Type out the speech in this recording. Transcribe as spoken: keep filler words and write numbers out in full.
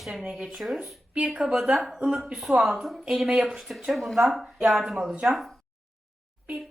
İşlemine geçiyoruz. Bir kaba da ılık bir su aldım. Elime yapıştıkça bundan yardım alacağım. Bir